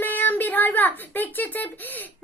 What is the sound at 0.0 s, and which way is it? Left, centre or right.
A child's voice, left.